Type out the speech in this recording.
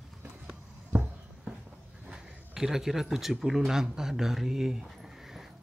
Kira-kira 70 langkah dari.